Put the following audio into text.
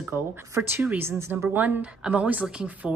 Ago for two reasons. Number one, I'm always looking for